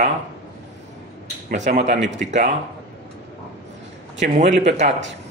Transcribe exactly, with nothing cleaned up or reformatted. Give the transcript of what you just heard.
Με θέματα νηπτικά και μου έλειπε κάτι.